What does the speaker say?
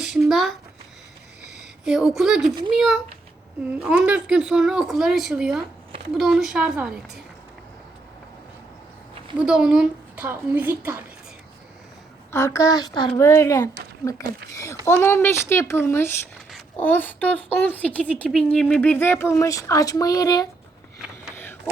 Yaşında okula gitmiyor. 14 gün sonra okullar açılıyor. Bu da onun şarj aleti. Bu da onun müzik tableti. Arkadaşlar böyle bakın. 10-15'te yapılmış. Ağustos 18 2021'de yapılmış. Açma yeri.